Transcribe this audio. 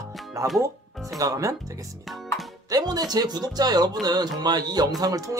라고 생각하면 되겠습니다. 때문에 제 구독자 여러분은 정말 이 영상을 통해